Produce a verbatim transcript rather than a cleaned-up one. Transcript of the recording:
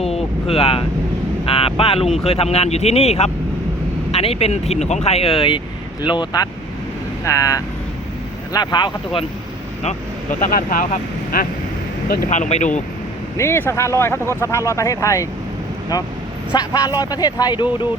เผื่อ อ่าป้าลุงเคยทำงานอยู่ที่นี่ครับ อันนี้เป็นถิ่นของใครเอ่ยโลตัส อ่า ลาดพร้าวครับทุกคนเนาะโลตัสลาดพร้าวครับอ่ะ ต้นจะพาลงไปดู นี่สะพานลอยครับทุกคนสะพานลอยประเทศไทย เนาะสะพานลอยประเทศไทยดูดู